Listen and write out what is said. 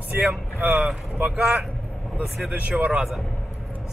Всем пока, до следующего раза.